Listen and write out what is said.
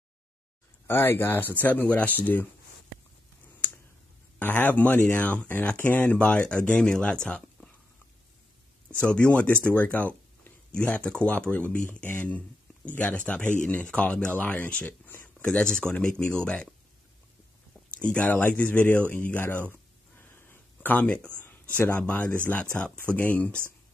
Alright guys, so tell me what I should do. I have money now and I can buy a gaming laptop. So if you want this to work out, you have to cooperate with me and you got to stop hating and calling me a liar and shit, because that's just going to make me go back. You got to like this video and you got to comment, should I buy this laptop for games?